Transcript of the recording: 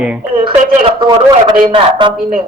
เออเคยเจอกับตัวด้วยประเด็นอะตอนปีหนึ่ง